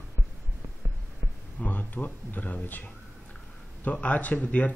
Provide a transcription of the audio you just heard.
મહત્વ ધરાવે છે. તો આ છે વિદ્યાર્થી.